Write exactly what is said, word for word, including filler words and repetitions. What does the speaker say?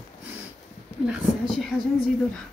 الا خصها شي حاجة نزيدو لها.